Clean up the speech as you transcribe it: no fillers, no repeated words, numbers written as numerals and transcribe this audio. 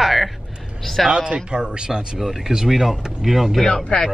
So I'll take part responsibility because you don't get out.